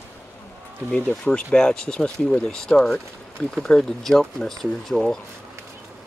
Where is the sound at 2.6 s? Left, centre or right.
Centre.